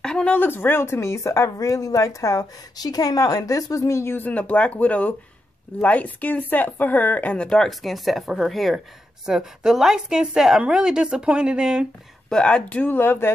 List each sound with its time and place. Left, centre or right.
0.0 s a sound: centre
0.3 s a woman's voice: left
4.2 s a woman's voice: left
7.3 s speech: centre
7.8 s a woman's voice: centre
12.3 s a woman's voice: centre
12.8 s speech: left